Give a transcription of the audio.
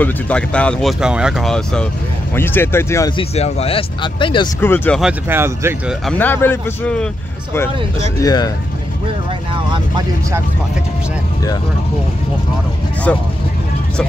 To like 1,000 horsepower on alcohol. So when you said 1,300 cc, I was like, I think that's equivalent to 100 pounds of injector. I'm not really for sure, but yeah. I mean, we're right now, my duty cycle is about 50%. Yeah. We're in a full throttle. So.